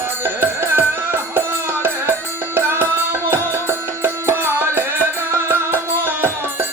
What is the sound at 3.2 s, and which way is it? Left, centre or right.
Music, right.